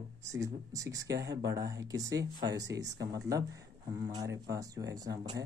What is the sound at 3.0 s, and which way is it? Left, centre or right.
Speech, centre.